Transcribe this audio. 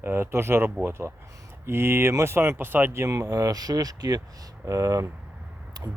тоже работала. И мы с вами посадим шишки.